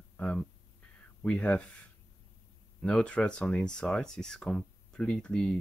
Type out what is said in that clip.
We have no threads on the inside. It's completely